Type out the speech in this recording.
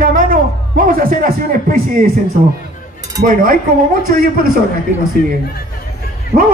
La mano, vamos a hacer así una especie de censo. Bueno, hay como mucho 10 personas que nos siguen. Vamos.